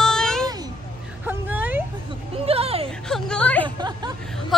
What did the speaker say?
Hungay! Hungay! Hungay!